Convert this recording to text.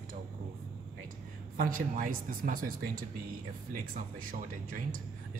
Groove, right? Function wise, this muscle is going to be a flexor of the shoulder joint.